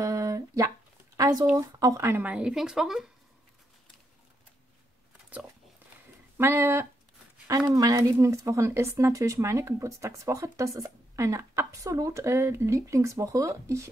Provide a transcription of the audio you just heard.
Ja, also auch eine meiner Lieblingswochen. So. Eine meiner Lieblingswochen ist natürlich meine Geburtstagswoche. Das ist eine absolute Lieblingswoche. Ich